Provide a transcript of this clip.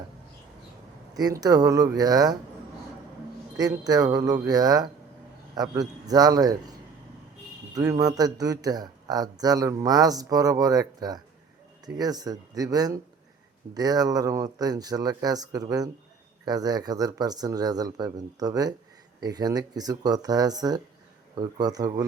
তিনটা হলো গিয়া আপনি জালের দুই মাথায় দুইটা আর জালের মাছ বরাবর একটা, ঠিক আছে, দিবেন, দিয়ে আল্লাহর মতো ইনশাল্লাহ কাজ করবেন, কাজে 1000% রেজাল্ট পাবেন। তবে এখানে কিছু কথা আছে, ওই কথাগুলো।